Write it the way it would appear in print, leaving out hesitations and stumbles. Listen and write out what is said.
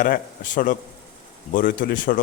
সড়ক, বরইতলী সড়ক।